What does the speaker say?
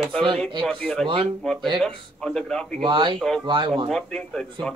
X1, X, On the graph we can Y, show Y1. More things.